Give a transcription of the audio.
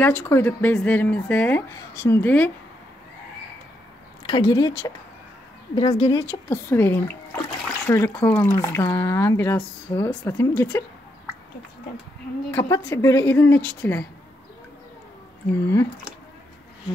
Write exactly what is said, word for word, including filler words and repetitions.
İlaç koyduk bezlerimize. Şimdi geriye çık. Biraz geriye çık da su vereyim. Şöyle kovamızdan biraz su ıslatayım. Getir. Getirdim. Kapat böyle elinle çitile. Hmm.